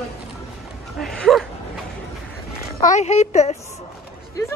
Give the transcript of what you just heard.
I hate this.